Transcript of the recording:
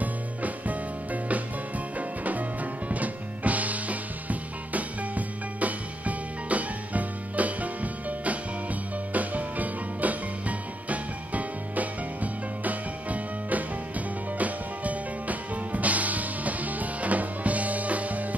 (no speech)